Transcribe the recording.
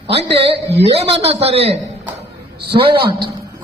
అంటే ఏమన్నా సరే, సో what.